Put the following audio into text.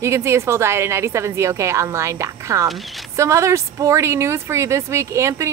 You can see his full diet at 97zokonline.com. Some other sporty news for you this week. Anthony